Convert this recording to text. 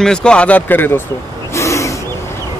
में इसको आज़ाद कर रहे दोस्तों।